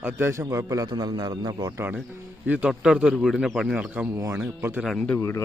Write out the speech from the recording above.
അത്യാവശ്യം കുഴപ്പമില്ലാത്ത നല്ല നിറഞ്ഞ പ്ലോട്ടാണ്. ഈ തൊട്ടടുത്തൊരു വീടിന്റെ പണി നടക്കാൻ പോവാണ്. ഇപ്പോഴത്തെ രണ്ട് വീടുകൾ.